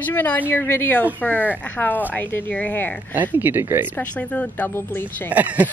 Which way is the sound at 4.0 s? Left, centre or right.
Centre.